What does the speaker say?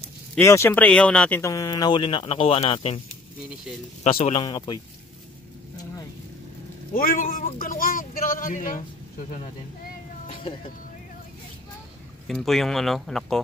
Ihaw, siyempre ihaw natin tong nahuli na nakuha natin. Mini shell. Kaso walang apoy. Uy, wag gano'n ka, magtira ka sa kanila. Suso natin. Yun po yung ano, anak ko.